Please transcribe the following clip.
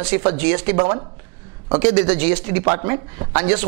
See for GST Bhavan. Okay, there is a GST department, and just